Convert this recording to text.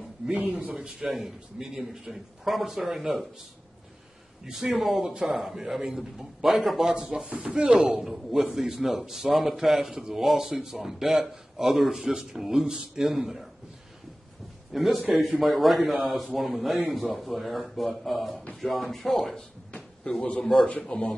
Means of exchange, the medium exchange, promissory notes. You see them all the time. I mean, the banker boxes are filled with these notes, some attached to the lawsuits on debt, others just loose in there. In this case, you might recognize one of the names up there, but John Choice, who was a merchant, among